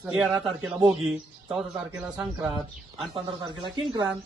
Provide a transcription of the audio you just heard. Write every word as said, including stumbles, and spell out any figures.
तेरा तारखेला भोगी, चौदा तारखेला संक्रांत आणि पंधरा तारखेला किंक्रांत.